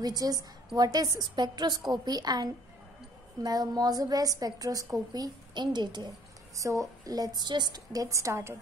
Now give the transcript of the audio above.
Which is what is spectroscopy and Mossbauer spectroscopy in detail. So let's just get started.